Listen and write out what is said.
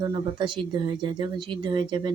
ধনে পাতা সিদ্ধ হয়ে যায়। যখন সিদ্ধ হয়ে যাবে।